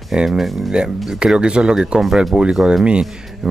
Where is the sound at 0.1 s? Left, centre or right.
Centre; by 2.7 s right.